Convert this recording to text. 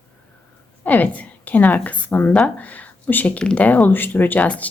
Evet, kenar kısmında bu şekilde oluşturacağız.